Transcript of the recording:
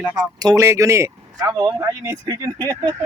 นะครับ ถูกเลขอยู่นี่ ครับผม ขายอยู่นี่ ซื้ออยู่นี่